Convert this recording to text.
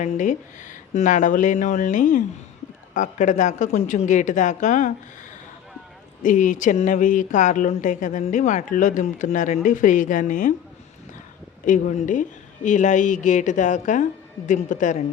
అండి. నడవలేని వాళ్ళని అక్కడ దాకా కొంచెం గేటు దాకా ఈ చిన్నవి కార్లు ఉంటాయి కదండి, వాటిల్లో దింపుతున్నారండి ఫ్రీగానే. ఇగోండి ఇలా ఈ గేటు దాకా దింపుతారండి.